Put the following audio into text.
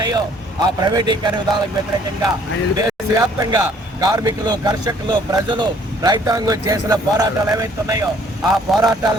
ఆ ప్రైవేటీకరణ విధానాలకు వ్యతిరేకంగా దేశవ్యాప్తంగా కార్మికులు, కర్షకులు, ప్రజలు, రైతాంగం చేసిన పోరాటాలు ఏవైతున్నాయో ఆ పోరాటాలు.